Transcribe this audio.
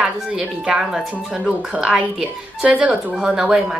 就是也比刚刚的青春露可爱一点，所以这个组合呢，我也蛮